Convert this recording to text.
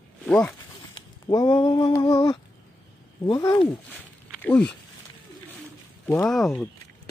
Wah. Wah, wah, wah, wah, wah, wah. Wow. Wih. Wow.